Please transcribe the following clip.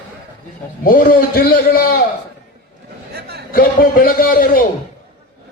ಮೂರು ಜಿಲ್ಲೆಗಳ ಕಬ್ಬು ಬೆಳೆಗಾರರು.